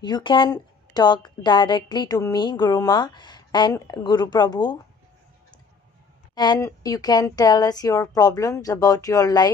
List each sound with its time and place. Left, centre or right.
0.0 s a woman's voice: centre
6.3 s a woman's voice: centre